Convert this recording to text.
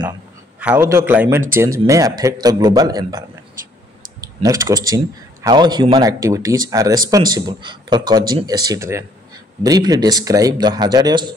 How the climate change may affect the global environment. Next question, how human activities are responsible for causing acid rain. Briefly describe the hazardous